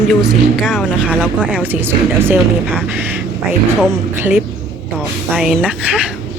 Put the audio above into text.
U49 นะคะ แล้วก็ L40 เดี๋ยวเซลมีพาไปชมคลิปต่อไปนะคะ